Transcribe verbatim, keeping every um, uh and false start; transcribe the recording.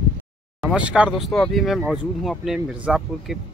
नमस्कार दोस्तों, अभी मैं मौजूद हूं अपने मिर्ज़ापुर के।